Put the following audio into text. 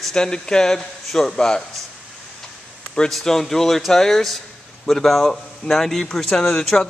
Extended cab, short box. Bridgestone Dueler tires with about 90% of the tread.